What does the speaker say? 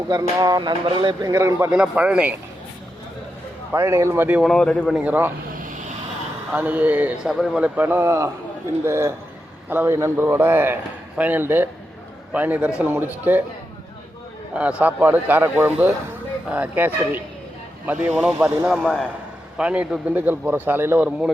உட்காரணும் நண்பர்களே. இப்போ எங்கே இருக்குன்னு பார்த்தீங்கன்னா பழனியில் மதிய உணவு ரெடி பண்ணிக்கிறோம். அன்றைக்கி சபரிமலை பயணம் இந்த கலவை நண்பர்களோட ஃபைனல் டே. பழனி தரிசனம் முடிச்சுட்டு சாப்பாடு, காரக்குழம்பு, கேசரி. மதிய உணவு பார்த்திங்கன்னா நம்ம பழனி டு திண்டுக்கல் போகிற சாலையில் ஒரு 3